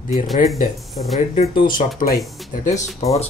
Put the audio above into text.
The red to supply, that is power.